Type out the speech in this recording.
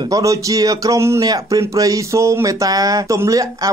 ក៏ដូចជាក្រុមអ្នកព្រានព្រៃសូមមេត្តាទម្លាក់អា